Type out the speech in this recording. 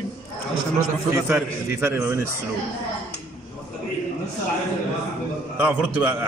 في فرق ما بين السلوك. طبعا المفروض تبقى.